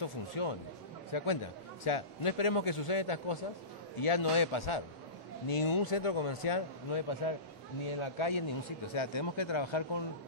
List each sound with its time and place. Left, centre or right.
0.0 s a man's voice: left